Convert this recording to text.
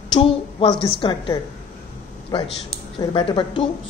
2 was disconnected, right? So here battery pack 2.